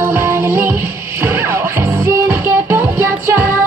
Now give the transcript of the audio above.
자신 있게 보여줘.